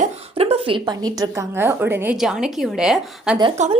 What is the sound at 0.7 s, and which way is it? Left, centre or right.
Speech, right.